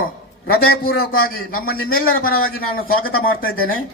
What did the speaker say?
ಹೃದಯಪೂರ್ವಕವಾಗಿ ನಮ್ಮ ನಿಮ್ಮೆಲ್ಲರ ಪರವಾಗಿ ನಾನು ಸ್ವಾಗತ ಮಾಡ್ತಾ ಇದ್ದೇನೆ.